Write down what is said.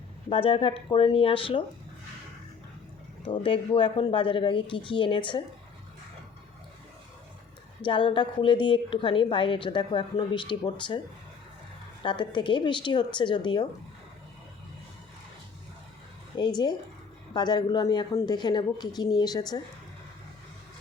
বাজারঘাট করে নিয়ে আসলো। তো দেখবো এখন বাজারে ব্যাগে কী কী এনেছে। জানলাটা খুলে দিয়ে একটুখানি, বাইরেটা দেখো এখনও বৃষ্টি পড়ছে, রাতের থেকেই বৃষ্টি হচ্ছে যদিও। এই যে বাজারগুলো আমি এখন দেখে নেব কি কি নিয়ে এসেছে।